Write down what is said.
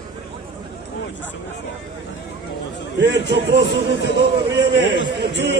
Perčo, poslužite dobro vrijeme. Da čuju.